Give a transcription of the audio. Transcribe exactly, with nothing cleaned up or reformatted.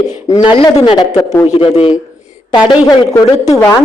நல்லது நடக்கப் போகிறது. தடைகள் கொடுத்து வாங்க.